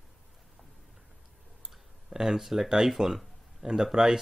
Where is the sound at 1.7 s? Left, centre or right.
Centre.